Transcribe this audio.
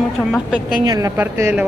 Mucho más pequeño en la parte de la